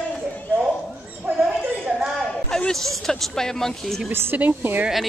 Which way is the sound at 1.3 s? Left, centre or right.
Right.